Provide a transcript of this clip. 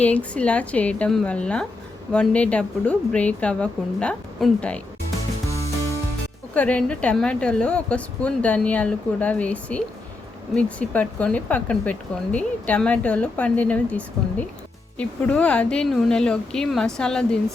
Eggs ఇలా చేయటం వల్ల వండేటప్పుడు బ్రేక్ అవ్వకుండా ఉంటాయి. ఒక 2 టమాటోలు, ఒక స్పూన్ ధనియాలు కూడా వేసి మిక్సీ పట్టుకొని పక్కన పెట్టుకోండి. టమాటోలు పండినవి తీసుకోండి. ఇప్పుడు అదే నూనెలోకి మసాలా దినుసులు.